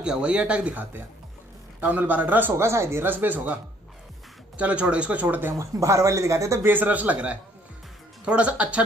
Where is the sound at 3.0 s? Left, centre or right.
Right.